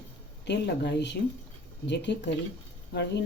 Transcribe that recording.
તેલ લગાવીશું, જેથી કરી અળવી.